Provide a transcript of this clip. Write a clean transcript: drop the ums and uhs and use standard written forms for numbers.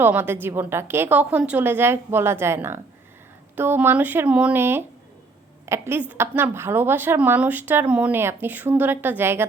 আমাদের জীবনটা, কে কখন চলে যায় বলা যায় না। তো মানুষের মনে অ্যাটলিস্ট আপনার ভালোবাসার মানুষটার মনে আপনি সুন্দর একটা জায়গা।